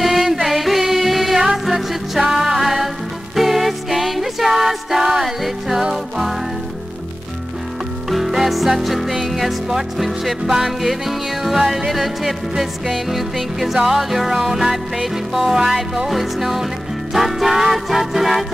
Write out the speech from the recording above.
Baby, you're such a child. This game is just a little while. There's such a thing as sportsmanship. I'm giving you a little tip. This game you think is all your own. I've played before, I've always known. Ta ta ta ta ta.